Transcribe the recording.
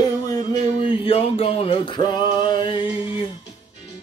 Louie, Louie, you're gonna cry.